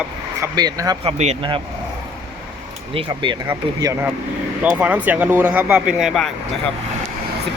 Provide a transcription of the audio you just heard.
ขับเบสนะครับขับเบสนะครับ นี่ขับเบสนะครับเพียวๆนะครับ ลองฟังน้ำเสียงกันดูนะครับ ว่าเป็นไงบ้างนะครับ